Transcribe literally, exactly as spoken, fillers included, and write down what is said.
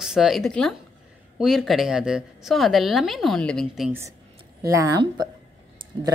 இதுக்கெலாம் உயிர் கிடையாது. ஸோ அதெல்லாமே நான் living things. Lamp.